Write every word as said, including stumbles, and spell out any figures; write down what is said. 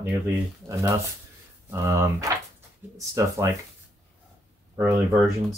Nearly enough. Um, stuff like early versions.